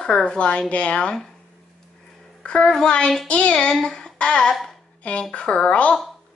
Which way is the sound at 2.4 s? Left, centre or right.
Left.